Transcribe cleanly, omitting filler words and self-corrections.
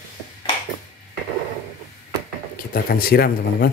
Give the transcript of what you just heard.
Kita akan siram teman-teman.